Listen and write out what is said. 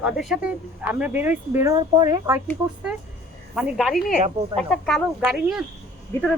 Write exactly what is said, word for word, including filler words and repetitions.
ওদের সাথে আমরা বেরোই, বেরোয়ার পরে হয় কি করছে, মানে গাড়ি নিয়ে, একটা কালো গাড়ি নিয়ে ভিতরে।